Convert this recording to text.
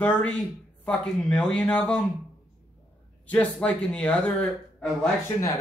30 fucking million of them, just like in the other election that